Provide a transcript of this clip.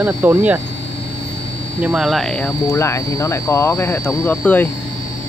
Rất là tốn nhiệt, nhưng mà lại bù lại thì nó lại có cái hệ thống gió tươi.